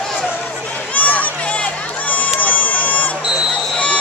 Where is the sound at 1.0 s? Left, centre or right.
Left.